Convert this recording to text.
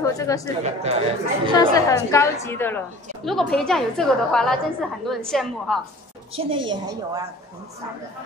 这个是算是很高级的了。如果陪嫁有这个的话，那真是很多人羡慕哈。现在也还有啊，很少的。